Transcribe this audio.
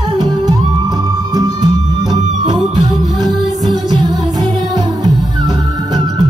ओ कान्हा सो जा जरा.